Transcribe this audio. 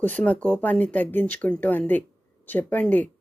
కుసుమ కోపాన్ని తగ్గించుకుంటూ అంది. చెప్పండి.